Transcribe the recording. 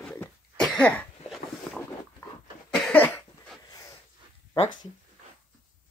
Roxy.